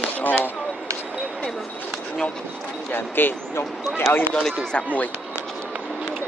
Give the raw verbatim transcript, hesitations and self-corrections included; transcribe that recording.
អូ ខ្ញុំយ៉ាងគេខ្ញុំគេឲ្យខ្ញុំយកលេខទូរស័ព្ទមួយ។